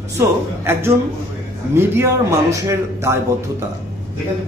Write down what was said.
So একজন মিডিয়ার মানুষের দায়বদ্ধতা।